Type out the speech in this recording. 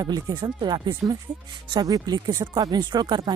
Application, तो आप इसमें से सभी एप्लीकेशन को आप इंस्टॉल कर पाएंगे।